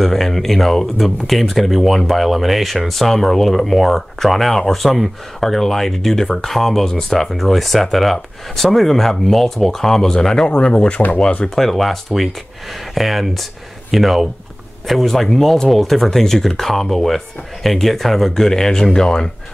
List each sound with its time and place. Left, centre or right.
0.0 s speech: centre; by 11.0 s left
11.5 s speech: centre